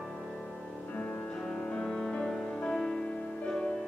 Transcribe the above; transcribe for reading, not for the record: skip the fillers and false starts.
(no speech)